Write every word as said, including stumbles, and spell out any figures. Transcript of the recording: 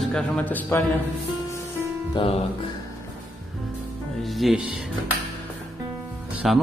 Скажем, это спальня. Так, здесь санузел.